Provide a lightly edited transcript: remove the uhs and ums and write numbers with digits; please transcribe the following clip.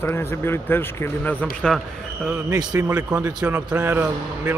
Treninzi bili teški ili ne znam šta, niste imali kondicionog trenera.